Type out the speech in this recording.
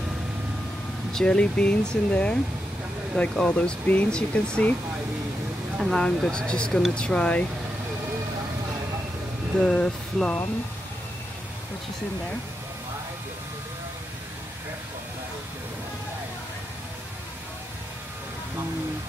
Jelly beans in there, like all those beans you can see. And now I'm just gonna try the flan, which is in there.